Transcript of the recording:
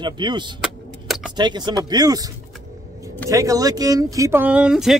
Abuse. It's taking some abuse. Take a licking, keep on ticking.